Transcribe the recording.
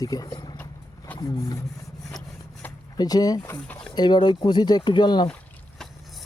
দিকে। হয়েছে। এবার ওই কুশিতে একটু জল নাও।